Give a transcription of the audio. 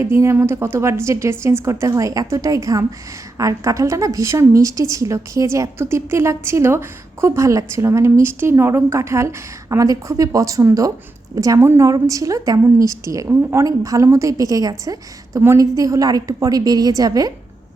দিনের মধ্যে কতবার যে ড্রেস চেঞ্জ করতে হয়, এতটাই ঘাম। আর কাঁঠালটা না ভীষণ মিষ্টি ছিল, খেয়ে যে এত তৃপ্তি লাগছিল, খুব ভালো লাগছিল। মানে মিষ্টি নরম কাঁঠাল আমাদের খুবই পছন্দ, যেমন নরম ছিল তেমন মিষ্টি এবং অনেক ভালো মতোই পেকে গেছে। তো মণিদিদি হলো আরেকটু পরে বেরিয়ে যাবে।